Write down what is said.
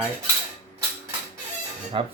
นะครับ